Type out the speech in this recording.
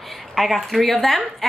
I got 3 of them.